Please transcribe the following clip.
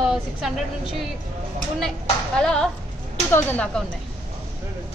600 నుంచి ఉన్నాయి, అలా 2000 దాకా ఉన్నాయి.